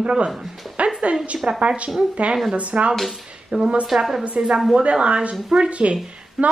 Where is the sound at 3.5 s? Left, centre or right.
Right.